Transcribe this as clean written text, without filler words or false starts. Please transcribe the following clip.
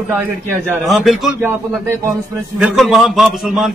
Target किया जा रहा है। हाँ बिल्कुल। क्या आपको लगता है कॉन्स्पिरेसी? बिल्कुल, वहाँ मुसलमान।